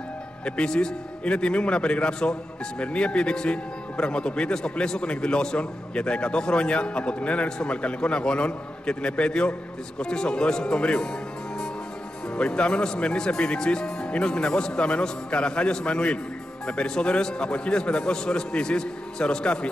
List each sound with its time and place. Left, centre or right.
0.5 s speech: centre
12.4 s a man's voice: centre